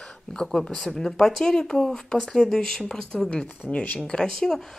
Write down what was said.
Никакой особенно потери в последующем. Просто выглядит это не очень красиво.